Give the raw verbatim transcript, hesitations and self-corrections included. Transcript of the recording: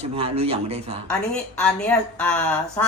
ใช่ไหมฮะหรือยังไม่ได้สร้าง อันนี้อันเนี้ยอ่าสร้าง